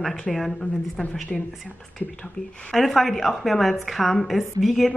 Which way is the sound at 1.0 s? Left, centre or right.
Left.